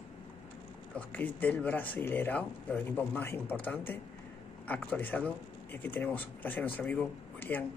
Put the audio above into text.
Los kits del Brasileirao, los equipos más importantes, actualizados. Y aquí tenemos, gracias a nuestro amigo William.